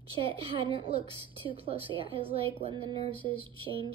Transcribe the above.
Chet hadn't looked too closely at his leg when the nurses changed.